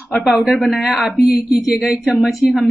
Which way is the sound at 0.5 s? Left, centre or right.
Centre.